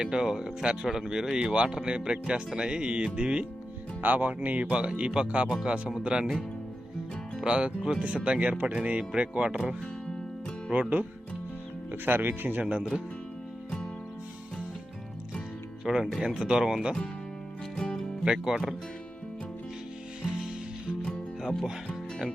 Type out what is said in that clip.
ఏంటో ఒకసారి చూడండి మీరు. ఈ వాటర్ని బ్రేక్ చేస్తున్నాయి ఈ దివి. ఆ పక్కని ఈ పక్క ఆ పక్క సముద్రాన్ని ప్రకృతి సిద్ధంగా ఏర్పడిన ఈ break water road ఒకసారి వీక్షించండి అందరూ. చూడండి ఎంత దూరం ఉందో బ్రేక్ వాటర్. అబ్బా ఎంత.